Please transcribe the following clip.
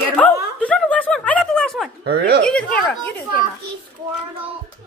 Oh, there's not the last one. I got the last one. Hurry up. You do the camera. You do the camera. Squirtle.